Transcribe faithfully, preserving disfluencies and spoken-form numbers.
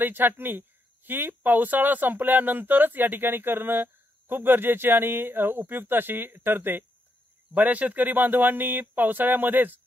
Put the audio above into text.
छाटणी ही पावसाळा संपल्यानंतरच या ठिकाणी करणं खूप गरजेचे आणि उपयुक्त अशी ठरते. बऱ्याच शेतकरी बांधवांनी पावसाळ्यामध्येच.